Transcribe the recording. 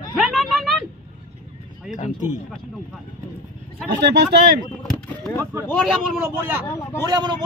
Kanti. First time, first time. Boria bol mono, boria. Boria mono.